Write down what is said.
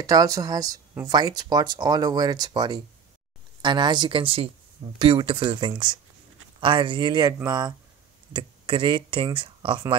It also has white spots all over its body. And as you can see, beautiful wings. I really admire the great things of